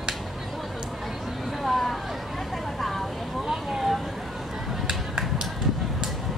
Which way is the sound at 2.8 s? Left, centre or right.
Centre.